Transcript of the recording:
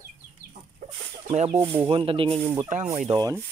May abo-abohon ta di nga ginbutang, way don?